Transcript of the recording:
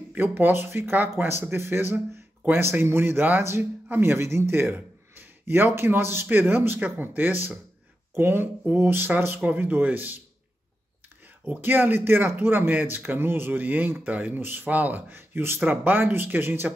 Eu posso ficar com essa defesa, com essa imunidade a minha vida inteira. E é o que nós esperamos que aconteça com o SARS-CoV-2. O que a literatura médica nos orienta e nos fala, e os trabalhos que a gente